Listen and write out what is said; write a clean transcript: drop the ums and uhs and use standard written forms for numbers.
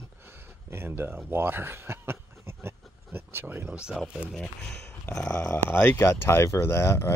and water. Enjoying himself in there. I got time for that, right?